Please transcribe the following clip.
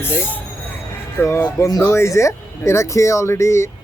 তো বন্ধু, এই যে এরা খেয়ে অলরেডি।